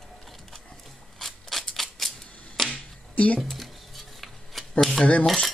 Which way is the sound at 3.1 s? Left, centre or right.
Left.